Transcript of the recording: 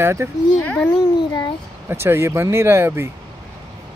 ये बन ही नहीं रहा है। अच्छा, ये बन नहीं रहा है अभी।